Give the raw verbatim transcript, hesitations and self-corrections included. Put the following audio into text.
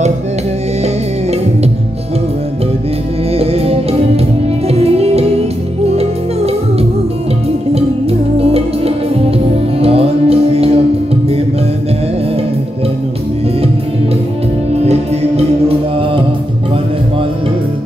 ආදරේ සුවඳ දිනේ තනි වුණා ඉදන්නා. මහන්සියක් එම නෑ දැනුනේ පෙති දිලුලා වනමල්.